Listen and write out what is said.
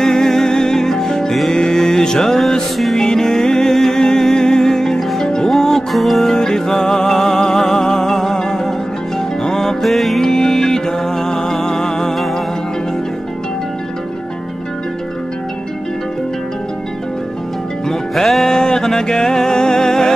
Et je suis né au creux des vagues, en pays d'algues. Mon père naguère.